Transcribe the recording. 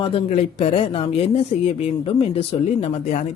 பெற நாம் என்ன செய்ய வேண்டும் என்று சொல்லி நம்ம தியானித்து.